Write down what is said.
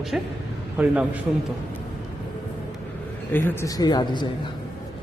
বসে হরিনাম শুনতো। এই হচ্ছে সেই আদি জায়গা।